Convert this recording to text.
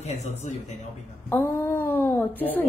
天生是有糖尿病的。哦，就是。